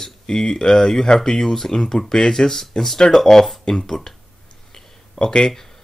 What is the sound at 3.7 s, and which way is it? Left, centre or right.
Speech, left.